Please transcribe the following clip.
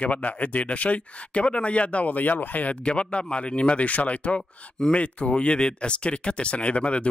Gabadha ciddii dhashay. Gabadhan ayaa, daawadayaal, waxay ahayd gabadha maalinnimadii shalayto meydka hooyadeed askari ka tirsan ciidamada.